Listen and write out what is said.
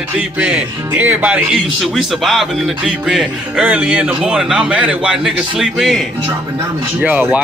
Deep end. Everybody eating shit. We surviving in the deep end. Early in the morning, I'm at it while niggas sleep in. Yo, why?